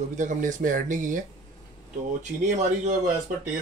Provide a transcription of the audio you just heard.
अभी तक हमने इसमें ऐड नहीं की है। तो चीनी हमारी जो है वो as per test.